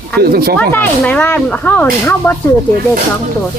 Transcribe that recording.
ซื้อทั้งสอง บ่ได้ หมายว่าเฮาบ่ซื้อติเลขสองตัว